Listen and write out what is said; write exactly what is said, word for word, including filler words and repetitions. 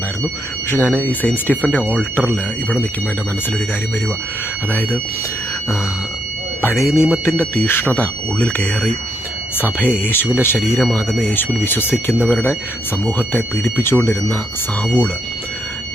ഉണ്ടായിരുന്നു. പക്ഷെ ഞാൻ ഈ സെയിൻറ്റ് സ്റ്റീഫന്റെ ഓൾട്ടറിൽ ഇവിടെ നിൽക്കുമ്പോൾ എന്റെ മനസ്സിലൊരു കാര്യം വരിക. അതായത് ആ, പഴയ നിയമത്തിന്റെ തീക്ഷ്ണത ഉള്ളിൽ കയറി സഭയെ, യേശുവിന്റെ ശരീരമാകുന്ന യേശുവിൽ വിശ്വസിക്കുന്നവരുടെ സമൂഹത്തെ പീഡിപ്പിച്ചുകൊണ്ടിരുന്ന സാവൂള്.